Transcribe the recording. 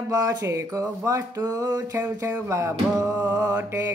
बसेको वस्तु छेउछेउमा मोटे।